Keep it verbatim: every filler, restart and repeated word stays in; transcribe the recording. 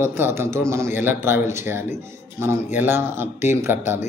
అతనితో మనం ఎలా ట్రావెల్ చేయాలి, మనం ఎలా టీం కట్టాలి.